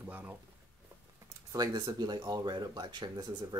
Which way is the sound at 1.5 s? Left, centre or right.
Right.